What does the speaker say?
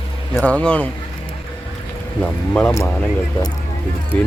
ഞാൻ കാണും. നമ്മളെ മാനം കെട്ടാൻ.